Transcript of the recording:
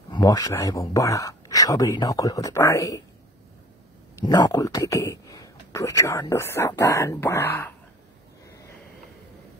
মশলা এবং বড়া সবই নকল হতে পারে। নকল থেকে প্রচন্ড সাবধান বড়া।